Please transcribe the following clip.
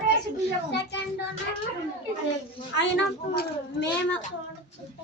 Second అయినా మేము.